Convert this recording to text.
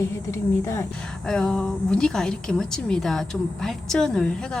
해드립니다. 무늬가 이렇게 멋집니다. 좀 발전을 해가.